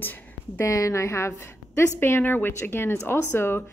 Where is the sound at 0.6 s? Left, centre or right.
Left.